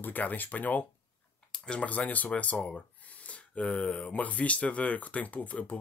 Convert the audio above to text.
Publicada em espanhol, fez uma resenha sobre essa obra. Uma revista que tem